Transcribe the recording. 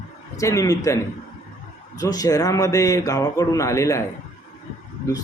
याच्या निमित्ताने जो शहरामध्ये गावाकडून आलेला आहे.